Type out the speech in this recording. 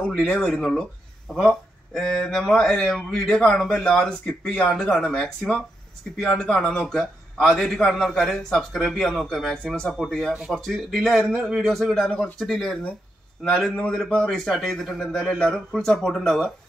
ഉള്ളിലേ വരുന്നുള്ളൂ. അപ്പോൾ നമ്മ വീഡിയോ കാണുമ്പോൾ എല്ലാവരും സ്കിപ്പ് ചെയ്യാണ്ട് കാണുക, മാക്സിമം സ്കിപ്പ് ചെയ്യാണ്ട് കാണാൻ നോക്കുക. ആദ്യമായിട്ട് കാണുന്ന ആൾക്കാർ സബ്സ്ക്രൈബ് ചെയ്യാൻ നോക്കുക, മാക്സിമം സപ്പോർട്ട് ചെയ്യുക. കുറച്ച് ഡിലേ ആയിരുന്നു വീഡിയോസ് വിടാൻ, കുറച്ച് ഡിലേ ആയിരുന്നു. എന്നാലും ഇന്ന് മുതൽ ഇപ്പോൾ റീസ്റ്റാർട്ട് ചെയ്തിട്ടുണ്ട്. എന്തായാലും എല്ലാവരും ഫുൾ സപ്പോർട്ട് ഉണ്ടാവുക.